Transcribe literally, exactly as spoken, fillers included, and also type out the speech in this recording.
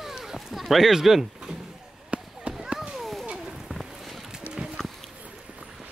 Right here is good.